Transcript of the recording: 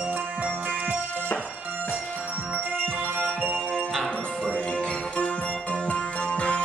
I'm a freak.